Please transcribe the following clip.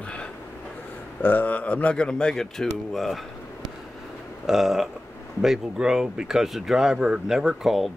I'm not going to make it to Maple Grove because the driver never called.